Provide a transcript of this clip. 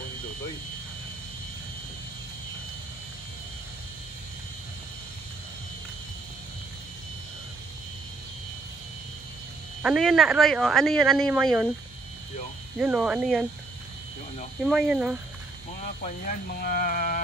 Dutoy. Ano yun na, Roy? Oh, ano yun? Ano yung mga yun? Yung, Yun oh, ano yun? Yung ano? Yung mga yun oh. Mga kwan yan, mga.